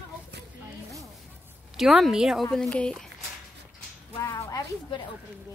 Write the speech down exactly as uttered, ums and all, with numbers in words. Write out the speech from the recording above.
Do you want me to open the gate? Wow, Abby's good at opening gates.